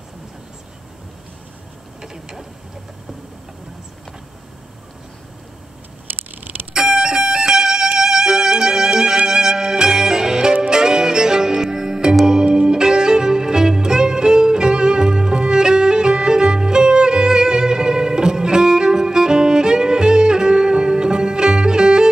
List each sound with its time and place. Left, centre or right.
6.7 s music: centre
8.0 s violin: right
8.5 s music: right